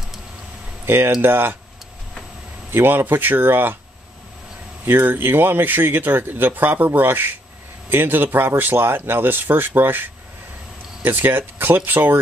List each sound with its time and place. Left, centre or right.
0.8 s speech: right
2.7 s speech: right
4.8 s speech: right